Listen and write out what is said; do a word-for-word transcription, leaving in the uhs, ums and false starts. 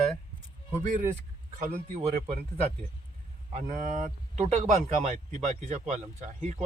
हुबी race खालून ती वरेपर्यंत जाते आणि तुटक बांधकाम आहे ती बाकीच्या कॉलमचा ही.